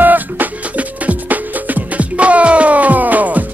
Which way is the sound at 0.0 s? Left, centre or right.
Right.